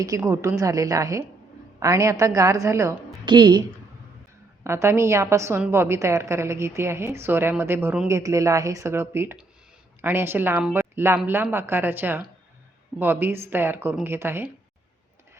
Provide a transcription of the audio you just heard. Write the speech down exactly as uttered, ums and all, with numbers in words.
की घोटून झालेलं आहे आणि आता गार झालं की आता मी यापासून बॉबी तयार करायला घेते आहे. सोऱ्यामध्ये भरून घेतलेलं आहे सगळं पीठ आणि असे लांब लांब लांब आकाराच्या बॉबीज तयार करून घेत आहे.